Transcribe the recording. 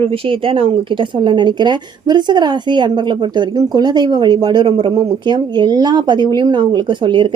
விஷயத்தை நான் உங்ககிட்ட சொல்ல நினைக்கிறேன். விருச்சிக ராசி அன்பர்களை பொறுத்த வரைக்கும் குலதெய்வ வழிபாடு ரொம்ப ரொம்ப முக்கியம். எல்லா பதிவுலையும் நான் உங்களுக்கு சொல்லியிருக்கேன்.